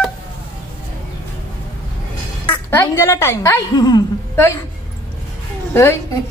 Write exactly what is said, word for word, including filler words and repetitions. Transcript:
ಮುಂಜಾನೆ ಟೈಮ್.